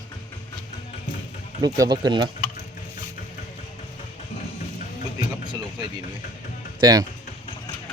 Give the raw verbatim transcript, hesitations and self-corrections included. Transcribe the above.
ลูกเกือบว่าขึ้นเนาะ ปกติกับสโลกใส่ดินไหม แต่ง